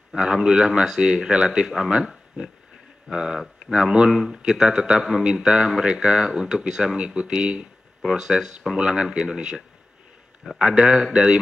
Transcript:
Alhamdulillah masih relatif aman. Namun kita tetap meminta mereka untuk bisa mengikuti proses pemulangan ke Indonesia. Ada dari